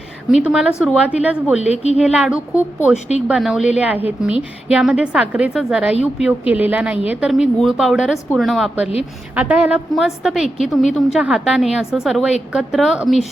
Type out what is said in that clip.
मी तुम्हाला सुरुवातीलाच बोलले की हे लाडू खूप पौष्टिक बनवलेले आहेत. मी यामध्ये साखरेचा जराही उपयोग केलेला नाही आहे, तर मी गूळ पावडरच पूर्ण वापरली. आता ह्याला मस्तपैकी तुम्ही तुमच्या हाताने असं सर्व एकत्र.